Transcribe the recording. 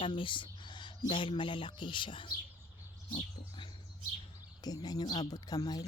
Tamis dahil malalaki siya. Opo. Tingnan nyo, abot kamay.